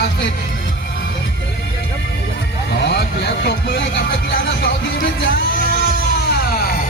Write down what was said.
สิทธิ์ ขอเสียงปรบมือให้กับนักกีฬาทั้งสองทีมด้วยจ้า